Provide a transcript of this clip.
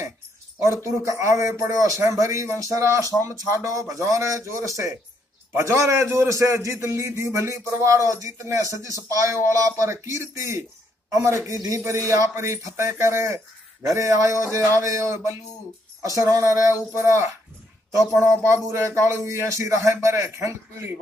और तुर्क आवे पड़्यो सैंभरी वंसरा सोम छाडो भजो रे जोर से, भजो रे जोर से। जीत लीधी भली परवाड़ो, जीत ने सजिस पायो अला पर कीर्ति अमर कीधी परी आपरी फतेह करे। घरे आयो जे आवे ओ बलू असरोण रे ऊपरा, तो पणो पाबू रे कालू ऐसी राह बरे खेंग पीली।